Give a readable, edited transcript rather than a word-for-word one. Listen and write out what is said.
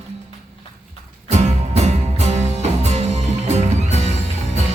(no speech)